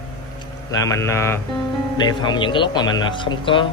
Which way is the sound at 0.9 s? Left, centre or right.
Centre.